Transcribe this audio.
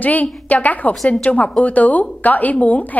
Riêng cho các học sinh trung học ưu tú có ý muốn theo.